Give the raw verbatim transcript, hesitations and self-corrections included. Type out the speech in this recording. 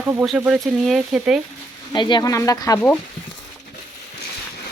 দেখো বসে পড়েছে নিয়ে খেতে। এই যে এখন আমরা খাবো।